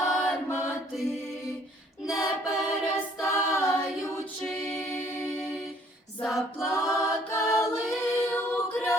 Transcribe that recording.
Гармати, не перестаючи, заплакали.